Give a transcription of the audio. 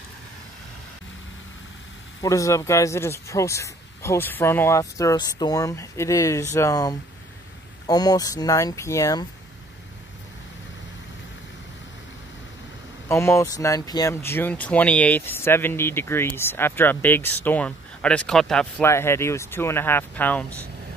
What is up, guys? It is post frontal after a storm. It is almost 9 p.m. Almost 9 p.m. June 28th, 70 degrees after a big storm. I just caught that flathead. He was 2.5 pounds.